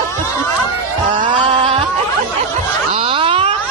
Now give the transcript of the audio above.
Ah. Ah.